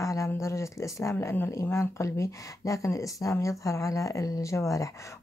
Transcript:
أعلى من درجة الإسلام، لأنه الإيمان قلبي لكن الإسلام يظهر على الجوارح.